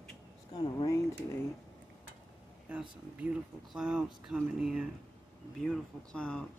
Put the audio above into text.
It's gonna rain today. Got some beautiful clouds coming in. Beautiful clouds.